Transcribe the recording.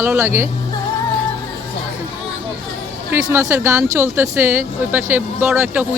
ভালো লাগে। ক্রিসমাসের গান চলতেছে, ওই পাশে বড় একটা।